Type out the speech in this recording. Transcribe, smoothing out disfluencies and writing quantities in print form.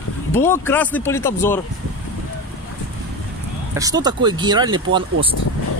Блок «Красный политобзор». Что такое генеральный план ОСТ?